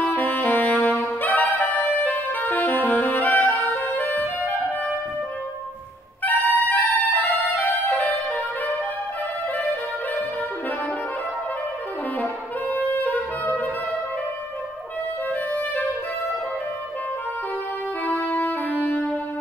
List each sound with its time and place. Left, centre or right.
0.0 s saxophone: left
6.2 s music: left
12.2 s saxophone: left
18.2 s saxophone: left